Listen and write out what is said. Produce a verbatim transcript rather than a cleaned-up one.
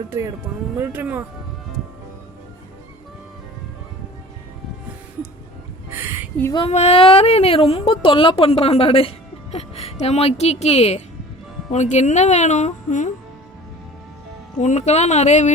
Military எடுப்பான். மிலிட்ரிமா இவன் வேற என்னை ரொம்ப தொல்லை பண்ணுறான்டாடே. ஏமா கீக்கி, உனக்கு என்ன வேணும்? ம், உனக்கெல்லாம் நிறைய.